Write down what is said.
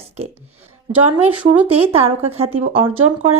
জন্মের শুরুতেই তারকা খ্যাতি অর্জন করা।